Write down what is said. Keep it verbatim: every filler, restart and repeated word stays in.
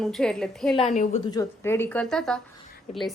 છે એટલે થેલા ને એવું બધું જો રેડી કરતા હતા એટલે.